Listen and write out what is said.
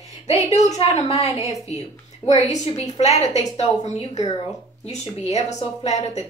They do try to mind F you, where you should be flattered they stole from you, girl. You should be ever so flattered that